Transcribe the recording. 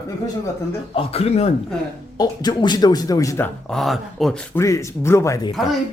네, 그러신 것 같은데. 아, 그러면 네. 저 오시다 오시다 오시다. 아, 우리 물어봐야 되겠다. 당연히.